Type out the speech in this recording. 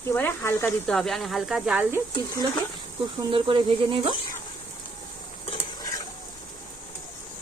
একেবারে হালকা দিতে হবে, আমি হালকা জাল দিয়ে চিপসগুলোকে খুব সুন্দর করে ভেজে নেব।